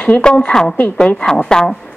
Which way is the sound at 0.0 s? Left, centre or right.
Centre.